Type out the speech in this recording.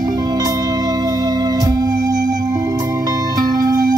(no speech)